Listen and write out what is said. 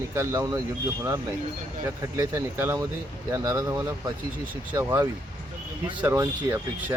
निकाल लावणं योग्य होणार नाही. या खटल्याच्या निकालामध्ये या नराधमाला फाशीची शिक्षा व्हावी हीच सर्वांची अपेक्षा.